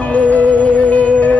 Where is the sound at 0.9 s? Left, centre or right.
Left.